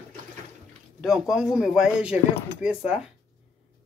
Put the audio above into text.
Donc, comme vous me voyez, je vais couper ça.